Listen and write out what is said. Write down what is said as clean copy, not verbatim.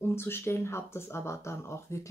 Umzustellen, habe das aber dann auch wirklich.